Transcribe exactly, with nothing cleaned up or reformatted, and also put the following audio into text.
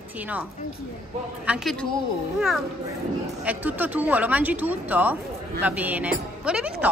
Tino? Anch'io. Anche tu? No. È tutto tuo, lo mangi tutto? Va bene. Volevi il